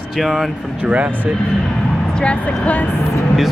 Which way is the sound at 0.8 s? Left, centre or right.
Right.